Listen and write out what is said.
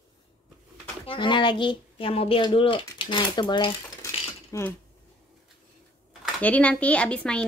Mana lagi? Yang mobil dulu. Nah, itu boleh. Jadi nanti abis main.